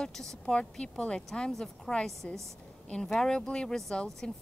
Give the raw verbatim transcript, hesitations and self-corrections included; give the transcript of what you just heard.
To support people at times of crisis invariably results in.